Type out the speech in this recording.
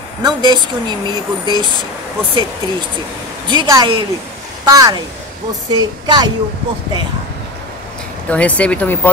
Não deixe que o inimigo deixe você triste. Diga a ele: pare, você caiu por terra. Então receba e tome posse.